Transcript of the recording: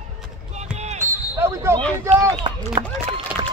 There we go, King.